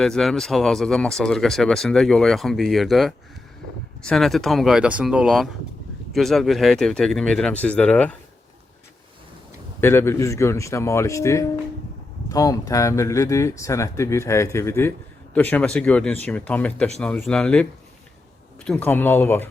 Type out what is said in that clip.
İzləyicilərimiz, hal-hazırda Masazır qəsəbəsində yola yaxın bir yerdə sənəti tam qaydasında olan gözəl bir həyət evi təqdim edirəm sizlərə. Belə bir üz görünüşünə malikdir. Tam təmirlidir, sənətli bir həyət evidir. Döşəməsi gördüyünüz kimi tam daşla üzlənilib. Bütün kommunalı var.